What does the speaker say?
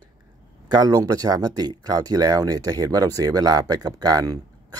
การลงประชามติคราวที่แล้วเนี่ยจะเห็นว่าเราเสียเวลาไปกับการ